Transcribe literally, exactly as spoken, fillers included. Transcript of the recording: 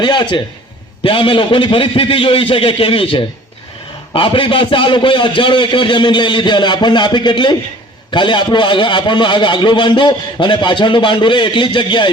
ફર્યા છે, ત્યાં અમે લોકોની પરિસ્થિતિ જોઈ છે કે કેવી છે. આપણી પાસે આ લોકોએ હજારો એકર જમીન લઈ લીધી અને આપણને આપી કેટલી? ખાલી આપણું આગળ આપણનું આગળ આગલું બાંડું અને પાછળનું બાંડું રે એટલી જ જગ્યા.